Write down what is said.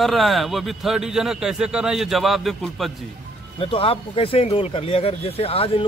कर रहे हैं, वो भी थर्ड डिवीजन है, कैसे कर रहे हैं ये जवाब दें कुलपति जी। नहीं तो आपको कैसे इनरोल कर लिया? अगर जैसे आज इन